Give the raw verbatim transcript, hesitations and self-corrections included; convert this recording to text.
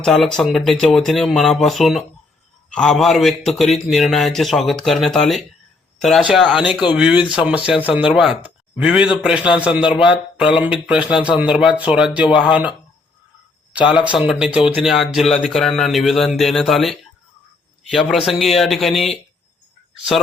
चालक संघटनेच्या वतीने मनापासून आभार व्यक्त करीत निर्णयाचे स्वागत करण्यात आले. तर अशा अनेक विविध समस्यांसंदर्भात, विविध प्रश्नांसंदर्भात, प्रलंबित प्रश्नांसंदर्भात स्वराज्य वाहन चालक संघटनेच्या वतीने आज जिल्हाधिकाऱ्यांना निवेदन देण्यात आले. या प्रसंगी या ठिकाणी सर्व.